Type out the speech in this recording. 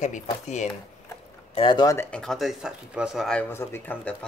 Can be fussy and I don't want to encounter such people, so I also become the.